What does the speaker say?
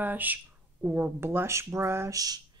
Brush or blush brush.